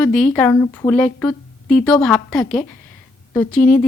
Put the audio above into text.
দিই, কারণ ফুলে একটু তিতো ভাব থাকে, তো চিনি।